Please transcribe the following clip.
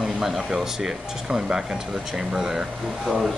You might not be able to see it. Just coming back into the chamber there.